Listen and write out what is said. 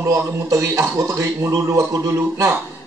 Mu terik, aku terik, mu dulu, aku dulu. Nah,